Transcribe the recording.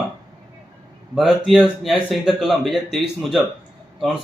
ભારતીય ન્યાય સંહિતા કલમ 2023 મુજબ 300.